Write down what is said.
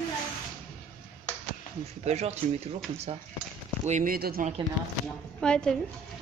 Ne fais pas genre, tu le mets toujours comme ça. Oui, mets devant la caméra, c'est bien. Ouais, t'as vu?